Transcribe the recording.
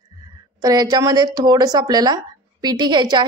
तर ह्याच्यामध्ये थोडंसं आपल्याला पिठी घ्यायची आहे.